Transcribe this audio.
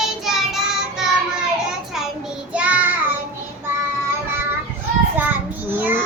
જળ કમળ છંડી જાને બાળા સ્વામી.